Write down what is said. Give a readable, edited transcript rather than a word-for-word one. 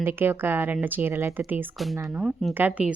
అందుకే ఒక 2 చీరలు అయితే తీసుకున్నాను. ఇంకా.